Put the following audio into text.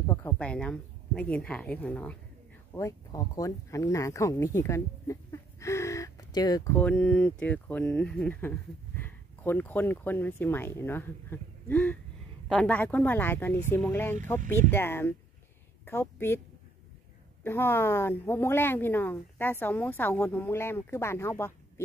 บ่เข้าไปนำ มายืนถ่าอยู่ข้างนอก โอ้ย พ้อคน หันหน้าของนี้ก่อน เจอคน เจอคน คน คน คนมันสิใหม่เนาะ ตอนบ่ายคนบ่หลาย ตอนนี้ 4 โมงแลง เขาปิดฮอด 6 โมงแลงพี่น้อง แต่ 2 โมงเช้าฮอด 6 โมงแลง คือบ้านเฮาบ่ ปิ